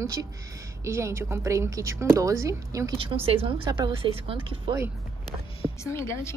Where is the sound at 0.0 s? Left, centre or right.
Centre.